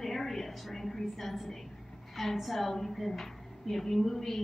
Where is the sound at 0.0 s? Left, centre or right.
Centre.